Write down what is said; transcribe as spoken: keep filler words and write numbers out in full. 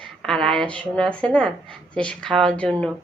আর আয়াস সোনা আছে না, সে খাওয়ার জন্য।